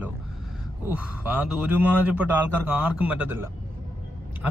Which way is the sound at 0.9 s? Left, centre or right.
Centre.